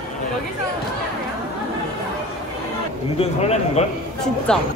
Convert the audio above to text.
여기서 은근 설레는걸? 진짜.